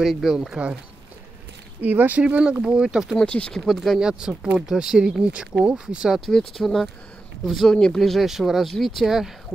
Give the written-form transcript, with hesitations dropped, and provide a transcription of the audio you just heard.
Ребенка. И ваш ребенок будет автоматически подгоняться под середнячков, и, соответственно, в зоне ближайшего развития.